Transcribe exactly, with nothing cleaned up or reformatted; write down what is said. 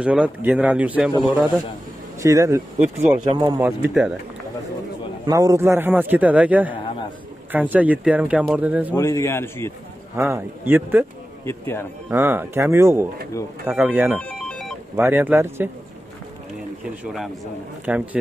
Xijolat general yursa ham bo'laveradi. Sheyda o'tkazib olish ham muammosi bitadi. Navrotlar hammasi ketadi aka. Hammasi. Qancha? Yetti yarim kam bor dedingizmi? Bo'ladigani shu yetti. Ha, yetti? Yetti yarim. Ha, kami yo'q u. Yo'q. Taqalgani. Variantlarichi? Endi kelishaveramiz. Kamchi.